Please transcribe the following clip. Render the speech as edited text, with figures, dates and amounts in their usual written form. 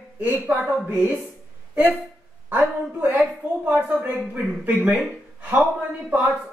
8 part of base. If I want to add 4 parts of red pigment, how many parts